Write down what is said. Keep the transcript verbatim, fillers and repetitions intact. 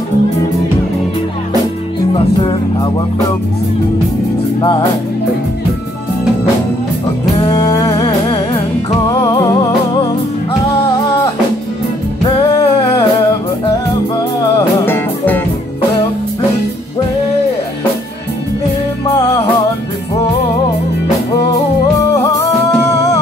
If I said how I felt to you tonight, again, 'cause I never ever felt this way in my heart before. Oh, oh, oh.